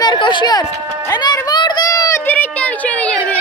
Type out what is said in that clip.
Ömer koşuyor. Ömer vurdu. Direkten içeri girdi.